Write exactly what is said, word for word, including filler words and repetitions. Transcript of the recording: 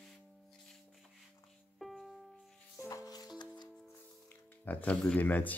La table des matières.